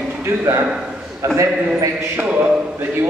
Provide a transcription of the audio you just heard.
To do that, and then we'll make sure that you